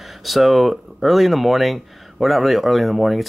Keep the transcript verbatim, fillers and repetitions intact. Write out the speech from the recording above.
So early in the morning, or not really early in the morning, it's